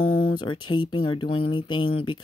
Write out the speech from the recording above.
Or taping or doing anything because